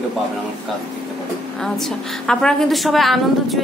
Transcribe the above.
পাবেন, আমার কাজ দেখতে পাবেন। আচ্ছা, আপনারা কিন্তু সবাই আনন্দ।